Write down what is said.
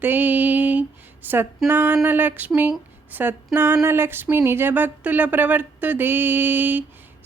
సత్నానలక్ష్మి సత్నానలక్ష్మి నిజ భక్తుల ప్రవర్తుదే.